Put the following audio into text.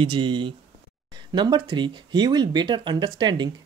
Easy. Number 3, he will better understanding.